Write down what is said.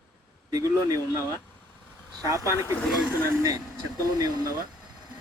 దిగుల్లో నీవు ఉన్నావా? శాపానికి గురవుతున్న చింతలో నీవు ఉన్నావా?